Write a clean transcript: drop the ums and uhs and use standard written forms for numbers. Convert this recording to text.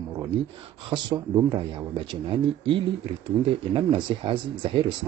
Moroni, haswa ndo mraya wa Badjanani, ili ritunde enamna ze hazi zahe recensement.